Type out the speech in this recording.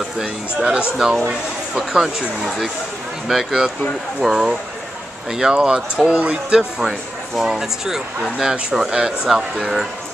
Things that is known for country music, mecca of the world, and y'all are totally different from That's true. The Nashville acts out there.